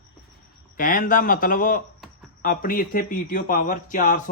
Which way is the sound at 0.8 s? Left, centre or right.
Left.